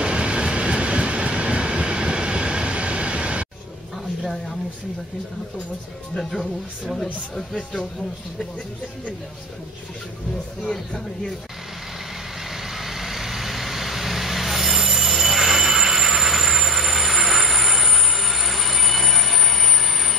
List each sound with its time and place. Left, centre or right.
0.0 s train: right
4.2 s a sound: centre
7.0 s speech: centre
10.6 s speech: centre
12.7 s vehicle: centre